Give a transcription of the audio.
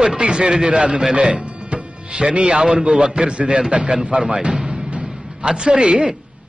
ಒಟ್ಟಿಗೆ ಸೇರಿದೀರಾ ಅಂದ್ಮೇಲೆ ಶನಿ ಯಾವನ್ಗೂ ವಕ್ಕರಿಸಿದೆ ಅಂತ ಕನ್ಫರ್ಮ್ ಆಯ್ತು. ಅದ್ ಸರಿ.